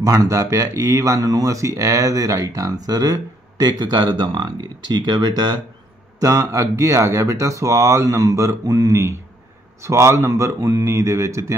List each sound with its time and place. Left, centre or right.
0.0 s speech: right
6.1 s speech: right